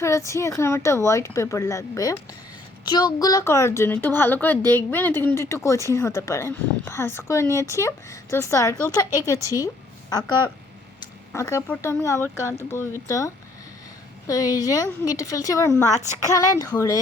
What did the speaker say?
ফেলেছি। এখন আমার একটা হোয়াইট পেপার লাগবে চোখগুলো করার জন্য। একটু ভালো করে দেখবেন, এটা কিন্তু একটু কঠিন হতে পারে। ভাঁজ করে নিয়েছি, তো সার্কেলটা এঁকেছি। আঁকার পর তো আমি আবার কাটবো এটা। তো এই যে কেটে ফেলছি। এবার মাঝখানে ধরে।